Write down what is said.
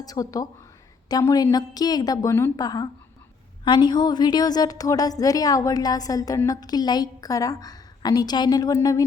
होतो, त्यामुळे नक्की एकदा बनवून पहा. आणि हो, व्हिडिओ जर थोडा जरी आवडला असेल तर नक्की लाईक करा आणि चॅनलवर नवीन.